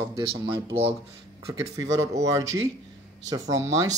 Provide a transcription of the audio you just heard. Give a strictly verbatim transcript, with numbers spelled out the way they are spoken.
Of this on my blog, cricket fever dot org. So from my